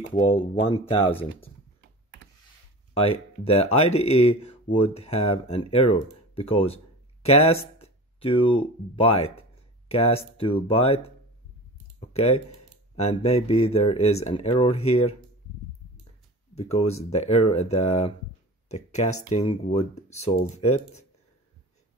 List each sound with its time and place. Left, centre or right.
0.1 s speech: centre
2.9 s speech: left
16.5 s speech: left
19.2 s speech: left